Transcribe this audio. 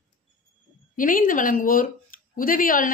இணைந்து வழங்குவோர் உதவி ஆளுநர்.